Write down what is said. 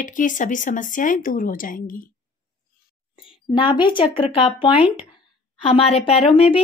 पेट की सभी समस्याएं दूर हो जाएंगी। नाभि चक्र का पॉइंट हमारे पैरों में भी।